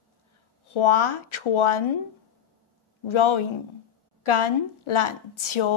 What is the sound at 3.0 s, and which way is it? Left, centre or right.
A woman's voice, left.